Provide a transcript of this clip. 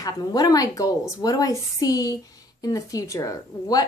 Happen? What are my goals? What do I see in the future? What